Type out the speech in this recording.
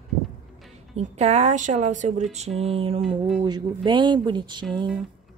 Encaixa lá o seu brotinho no musgo, bem bonitinho.